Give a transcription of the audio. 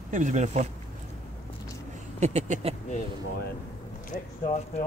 It was a bit of fun. Never mind. Next time, Phil.